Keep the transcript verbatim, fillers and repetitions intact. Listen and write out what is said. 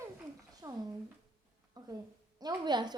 Okej, nie mówiłem.